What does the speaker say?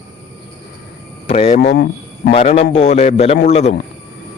പ്രേമം മരണം പോലെ ബലമുള്ളതും.